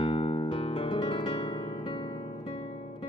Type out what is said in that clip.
(no speech)